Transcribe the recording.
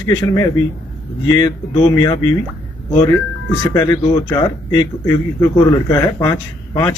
में अभी ये दो मियाँ बीवी और इससे पहले दो चार, एक और लड़का है, पांच।